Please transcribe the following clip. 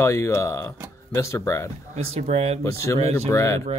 Call you Mr. Brad. Mr. Brad. But Gym Leader Brad.